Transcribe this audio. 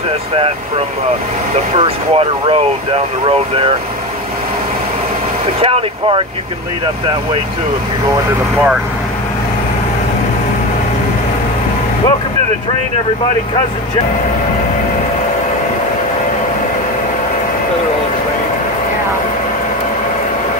Access that from the first quarter road down the road there. The county park, you can lead up that way too if you go into the park. Welcome to the train, everybody. Cousin Jack. Another old train. Yeah.